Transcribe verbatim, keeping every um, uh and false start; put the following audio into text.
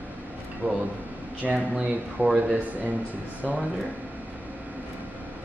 We'll gently pour this into the cylinder.